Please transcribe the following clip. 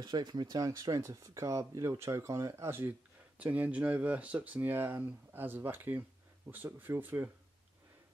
Straight from your tank, straight into the carb, your little choke on it. As you turn the engine over, sucks in the air, and as a vacuum will suck the fuel through.